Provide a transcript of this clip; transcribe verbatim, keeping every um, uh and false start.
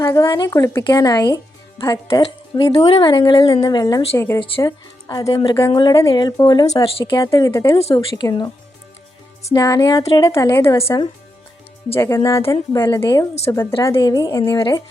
ഭഗവാനെ കുളിപ്പിക്കാനായി ഭക്തർ വിദൂര വനങ്ങളിൽ നിന്ന് വെള്ളം ശേഖരിച്ച് അത് മൃഗങ്ങളുടെ നിഴൽ പോലും സ്പർശിക്കാത്ത വിധത്തിൽ സൂക്ഷിക്കുന്നു. സ്നാനയാത്രയുടെ തലേ ദിവസം ജഗന്നാഥൻ, ബലദേവ്, സുഭദ്രാദേവി എന്നിവരെ.